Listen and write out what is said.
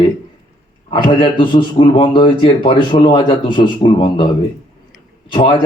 8,200 school বন্ধ হয়েছে, এরপরে 16,200 স্কুল বন্ধ হবে। 6,000।